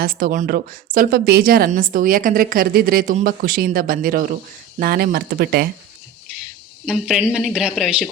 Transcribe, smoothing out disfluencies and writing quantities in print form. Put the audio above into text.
ತೊಗೊಂಡ್ರು. ಸ್ವಲ್ಪ ಬೇಜಾರು ಅನ್ನಿಸ್ತು, ಯಾಕಂದರೆ ಕರೆದಿದ್ರೆ ತುಂಬ ಖುಷಿಯಿಂದ ಬಂದಿರೋರು, ನಾನೇ ಮರ್ತುಬಿಟ್ಟೆ. ನಮ್ಮ ಫ್ರೆಂಡ್ ಮನೆ ಗೃಹ ಪ್ರವೇಶಕ್ಕೆ.